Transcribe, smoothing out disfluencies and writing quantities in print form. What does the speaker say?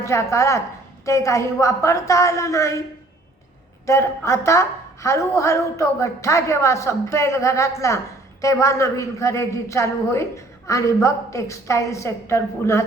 काळात ते काही वापरता आलं नाही. तर आता हळूहळू तो गठ्ठा जेव्हा संपेल घरातला, तेव्हा नवीन खरेदी चालू होईल आणि मग टेक्स्टाईल सेक्टर पुन्हा.